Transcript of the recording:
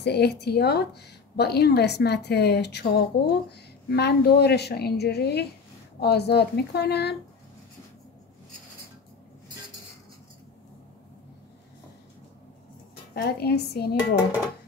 احتیاط با این قسمت چاقو من دورش رو اینجوری آزاد می‌کنم. بعد این سینی رو.